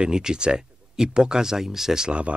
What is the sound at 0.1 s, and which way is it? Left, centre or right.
Speech, right.